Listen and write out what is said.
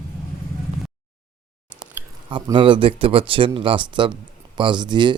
আপনারা দেখতে পাচ্ছেন রাস্তার পাশ দিয়ে।